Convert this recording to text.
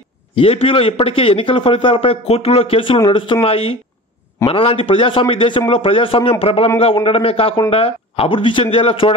ఏపీలో ఇప్పటికే ఎన్నికల ఫలితాలపై కోర్టులో కేసులు నడుస్తున్నాయి. మనలాంటి ప్రజాస్వామ్య దేశంలో ప్రజాస్వామ్యం ప్రబలంగా ఉండడమే కాకుండా అభివృద్ధి చెందేలా చూడాలి.